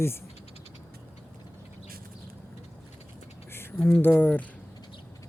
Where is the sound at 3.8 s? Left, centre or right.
Left.